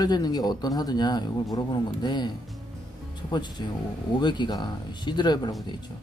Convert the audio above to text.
깔려져 있는 게 어떤 하드냐 이걸 물어보는 건데, 첫 번째 지금 500기가 C 드라이브라고 되어 있죠.